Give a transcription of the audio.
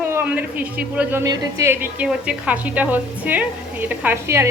আমাদের ফিস্টি পুরো জমে উঠেছে। এদিকে হচ্ছে খাসিটা হচ্ছে, এটা খাসি, আর।